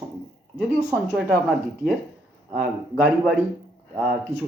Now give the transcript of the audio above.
যদিও সঞ্চয়টা আপনার দ্বিতীয়ের, গাড়ি বাড়ি আর কিছু।